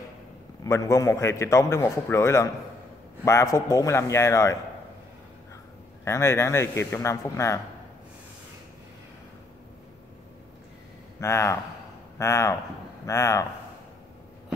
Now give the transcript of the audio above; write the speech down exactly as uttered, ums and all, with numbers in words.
Bình quân một hiệp chỉ tốn tới một phút rưỡi lận. ba phút bốn mươi lăm giây rồi. Ráng đi, ráng đi, kịp trong năm phút nào. Nào, nào, nào.